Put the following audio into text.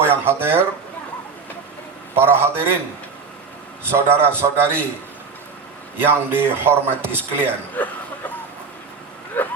Yang hadir, para hadirin, saudara-saudari yang dihormati sekalian.